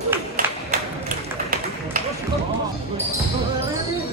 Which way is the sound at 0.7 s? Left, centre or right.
Right.